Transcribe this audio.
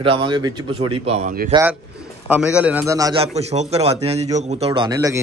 खिड़ावांगे, बिच पसोड़ी पावांगे। खैर, हमें का लेना देना, आज आपको शौक करवाते हैं जी जो कबूतर उड़ाने लगे।